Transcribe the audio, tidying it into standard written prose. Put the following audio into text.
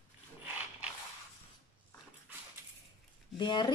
De